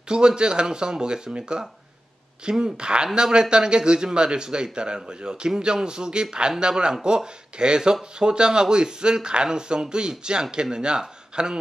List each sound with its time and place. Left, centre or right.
0.1 s speech: right
2.6 s speech: right